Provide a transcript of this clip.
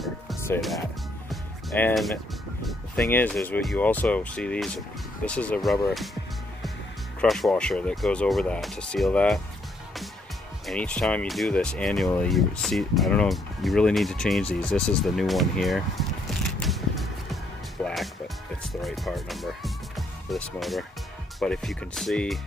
Say that. And the thing is what you also see these, this is a rubber crush washer that goes over that to seal that. And each time you do this annually, you see, I don't know, you really need to change these. This is the new one here. It's black, but it's the right part number for this motor. But if you can see,